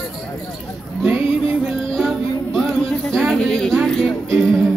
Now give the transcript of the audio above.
Maybe we love you, but we're sadly lacking.